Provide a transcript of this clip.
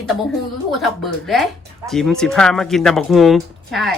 ตำบักหุ่งอยู่ภูทับเบิกเด้ จิ๋มสิพามากินตำบักฮุง ใช่